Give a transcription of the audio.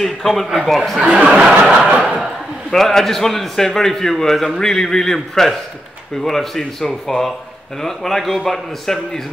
Commentary boxes. But I just wanted to say a very few words. I'm really, really impressed with what I've seen so far. And when I go back to the 70s and